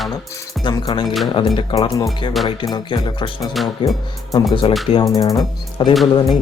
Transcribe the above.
നമുക്കാണെങ്കിൽ അതിന്റെ കളർ നോക്കിയോ വെറൈറ്റി നോക്കിയോ അല്ലെങ്കിൽ ഫ്രഷ്നെസ് നോക്കിയോ നമുക്ക് സെലക്ട് ചെയ്യാവുന്നതാണ്. അതേപോലെ തന്നെ.